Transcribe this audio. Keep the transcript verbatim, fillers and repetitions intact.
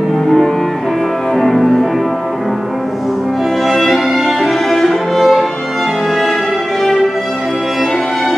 (no speech)